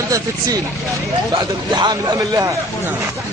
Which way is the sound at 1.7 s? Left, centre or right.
Right.